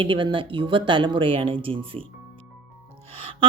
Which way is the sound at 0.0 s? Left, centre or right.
Centre.